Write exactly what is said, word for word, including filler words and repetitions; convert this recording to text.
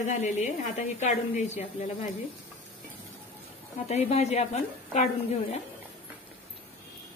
झालेली आहे. आता ही काढून घ्यायची आपल्याला भाजी. आता ही भाजी आपण काढून घेऊया.